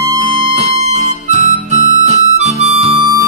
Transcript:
(no speech)